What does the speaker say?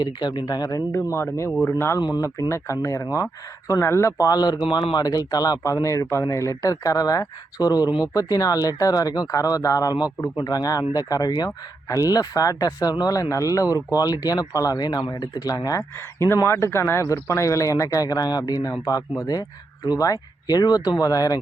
இருக்குது அப்படின்றாங்க. ரெண்டு மாடுமே ஒரு நாள் முன்ன பின்ன கன்று இறங்கும். ஸோ நல்ல பால் வர்க்கமான மாடுகள் தலா 17 17 லிட்டர் கறவை. ஸோ ஒரு 34 லிட்டர் வரைக்கும் கறவை தாராளமாக கொடுக்குன்றாங்க. அந்த கறவையும் நல்ல ஃபேட்டஸ்னால நல்ல ஒரு குவாலிட்டியான பாலாகவே நாம் எடுத்துக்கலாங்க. இந்த மாட்டுக்கான விற்பனை விலை என்ன கேட்குறாங்க அப்படின்னு நம்ம பார்க்கும்போது ரூபாய் 79,000.